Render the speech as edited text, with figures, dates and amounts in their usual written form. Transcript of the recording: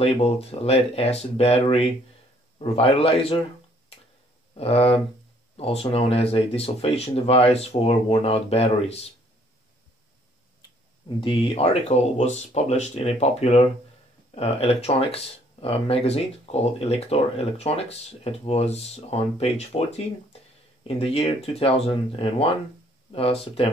Labeled lead acid battery revitalizer, also known as a desulfation device for worn out batteries. The article was published in a popular electronics magazine called Elektor Electronics. It was on page 14 in the year 2001, September.